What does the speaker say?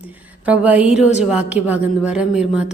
ప్రభా, ఈరోజు వాక్య భాగం ద్వారా మీరు మాతో